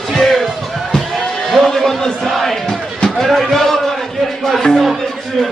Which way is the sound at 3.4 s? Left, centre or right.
Centre.